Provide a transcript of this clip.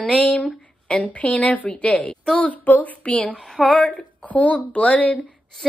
Name and Pain Every Day. Those both being hard, cold-blooded,